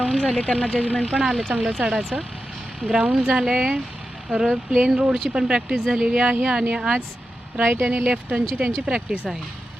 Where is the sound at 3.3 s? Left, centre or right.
Centre.